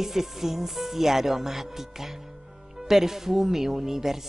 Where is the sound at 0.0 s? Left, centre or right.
Centre.